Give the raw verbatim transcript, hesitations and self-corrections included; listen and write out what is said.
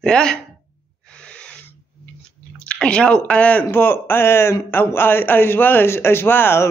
Yeah. So, um, but um, I, I, as well as as well.